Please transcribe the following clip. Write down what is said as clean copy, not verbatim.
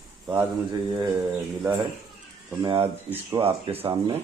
तो आज मुझे ये मिला है, तो मैं आज इसको आपके सामने।